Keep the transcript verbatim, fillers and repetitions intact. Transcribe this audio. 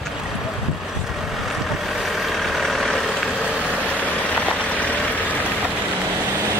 (no speech)